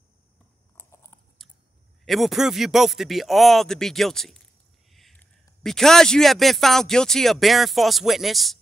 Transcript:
It will prove you both to be guilty. Because you have been found guilty of bearing false witness.